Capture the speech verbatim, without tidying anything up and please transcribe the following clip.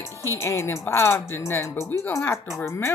he ain't involved in nothing, but we gonna have to remember.